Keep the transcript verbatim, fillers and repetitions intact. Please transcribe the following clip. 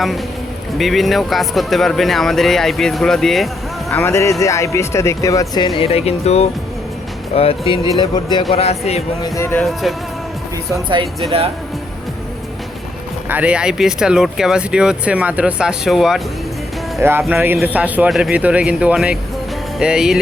বিভিন্ন কাজ করতে পারবেন আমাদের এই আইপিএসগুলো দিয়ে। আমাদের এই যে আইপিএসটা দেখতে পাচ্ছেন, এটা কিন্তু তিন রিলে বোর্ড দিয়ে করা আছে এবং এই যে এটা হচ্ছে পিছন সাইড যেটা। আর এই আইপিএসটা লোড ক্যাপাসিটি হচ্ছে মাত্র চারশো ওয়াট। আপনারা কিন্তু চারশো ওয়াটের ভিতরে কিন্তু অনেক।